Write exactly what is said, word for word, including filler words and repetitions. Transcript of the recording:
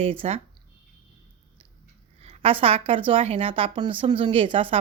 द्यायचा. असा आकार जो आहे ना, आता आपण समजून घ्यायचा असा.